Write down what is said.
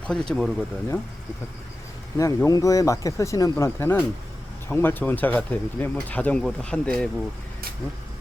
퍼질지 모르거든요. 그러니까 그냥 용도에 맞게 쓰시는 분한테는 정말 좋은 차 같아요. 요즘에 뭐 자전거도 한 대에 뭐.